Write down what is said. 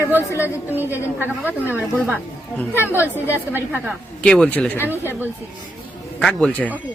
বলছিল যে তুমি যেদিন ফাঁকা পাবা তুমি আমার বলবা। আমি বলছি যে আজকে বাড়ি ফাঁকা। কে বলছিল সেটা? আমি সে বলছি। কাক বলছে? ওকে।